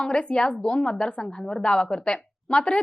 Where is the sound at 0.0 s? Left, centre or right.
Left.